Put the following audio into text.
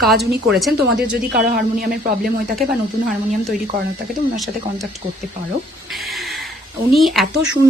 কাজ উনি করেছেন। তোমাদের যদি কারো হারমোনিয়ামের প্রবলেম হয়ে থাকে বা নতুন হারমোনিয়াম তৈরি করানো থাকে, তো ওনার সাথে কন্ট্যাক্ট করতে পারো। উনি এত সুন্দর।